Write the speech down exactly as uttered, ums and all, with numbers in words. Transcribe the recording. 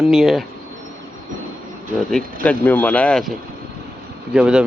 નહીં આવ્યા. એક જ મહેમાન આવ્યા છે, બીજા બધા.